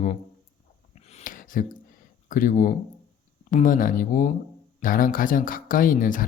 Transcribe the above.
그리고 뿐만 아니고 나랑 가장 가까이 있는 사람.